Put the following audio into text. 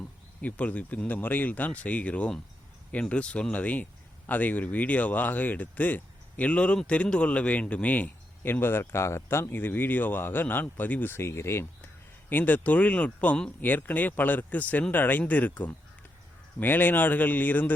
இப்பொழுது இந்த முறையில் தான் செய்கிறோம் என்று சொன்னதை அதை ஒரு வீடியோவாக எடுத்து எல்லோரும் தெரிந்து கொள்ள வேண்டுமே என்பதற்காகத்தான் இது வீடியோவாக நான் பதிவு செய்கிறேன். இந்த தொழில்நுட்பம் ஏற்கனவே பலருக்கு சென்றடைந்திருக்கும். மேலை நாடுகளில் இருந்து.